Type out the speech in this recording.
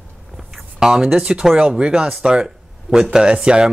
In this tutorial, we're going to start with the SEIR